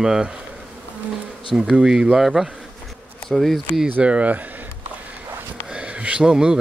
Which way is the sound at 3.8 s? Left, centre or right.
Right.